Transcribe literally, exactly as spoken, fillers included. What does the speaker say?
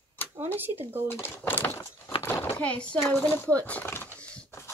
I wanna see the gold. Okay, so we're gonna put.